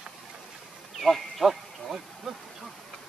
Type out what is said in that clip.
Thôi, thôi, thôi.